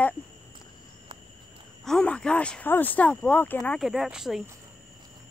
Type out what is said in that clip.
Oh my gosh, if I would stop walking, I could actually.